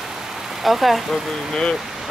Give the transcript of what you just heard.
Okay. Other than that,